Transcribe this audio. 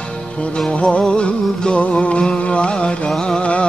Kuru oldu ara.